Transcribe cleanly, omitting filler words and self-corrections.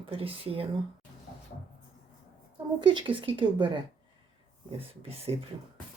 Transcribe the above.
Пересіяно. А мукички скільки вбере. Я собі сиплю.